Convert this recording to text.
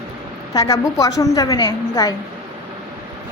থাক আব্বু, পশম যাবে না গায়ে।